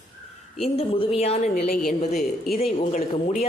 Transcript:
இந்த முதுமையான நிலை என்பது இதை உங்களுக்கு முடியாத.